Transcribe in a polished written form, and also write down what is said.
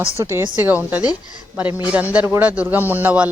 మస్తు టేస్టీగా ఉంటుంది. మరి మీరందరూ కూడా దుర్గం ఉన్న వాళ్ళు.